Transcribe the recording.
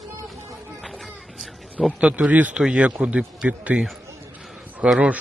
Тобто туристу є куди піти. В хорошу.